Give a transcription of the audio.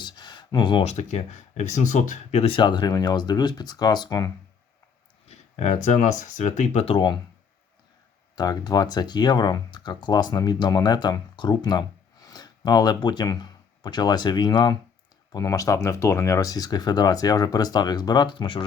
Ну, знову ж таки, 850 гривень, я ось дивлюсь підсказку. Це у нас Святий Петро. Так, 20 євро. Така класна мідна монета, крупна. Ну, але потім почалася війна, повномасштабне вторгнення Російської Федерації. Я вже перестав їх збирати, тому що вже.